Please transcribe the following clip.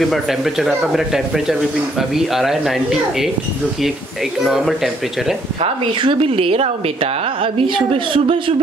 मेरा टेम्परेचर आता है, मेरा टेम्परेचर भी अभी आ रहा है 98, जो कि एक नॉर्मल टेम्परेचर है। हाँ मीशू अभी ले रहा हूँ बेटा, अभी सुबह सुबह सुबह।